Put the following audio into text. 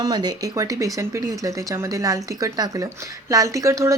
मध्ये एक वाटी बेसन पीठ घेतलं, त्याच्यामध्ये लाल तिखट टाकलं. लाल तिखट थोडं.